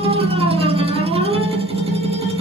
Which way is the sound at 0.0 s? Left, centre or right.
Centre.